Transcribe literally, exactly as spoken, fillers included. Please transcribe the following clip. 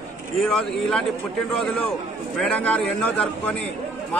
ఈ రోజు ఇలాంటి పుట్టినరోజులు మేడం గారు ఎన్నో జరుపుకొని.